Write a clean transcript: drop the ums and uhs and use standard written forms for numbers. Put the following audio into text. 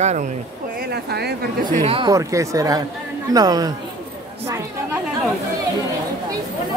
Pues la sabe por qué será. ¿Por qué será? No. Vaya, ¿qué más le doy?